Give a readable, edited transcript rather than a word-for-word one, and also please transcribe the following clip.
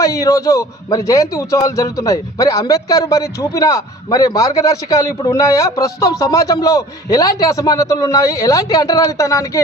ఈరోజు మరి జయంతి ఉత్సవాలు జరుగుతున్నాయి. మరి అంబేద్కర్ మరి చూపిన మరి మార్గదర్శకాలు ఇప్పుడు ఉన్నాయా? ప్రస్తుతం సమాజంలో ఎలాంటి అసమానతలు ఉన్నాయి? ఎలాంటి అంటరానితనానికి?